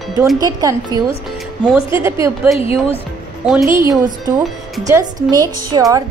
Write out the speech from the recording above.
Don't get confused. Mostly the people only use to. Just make sure.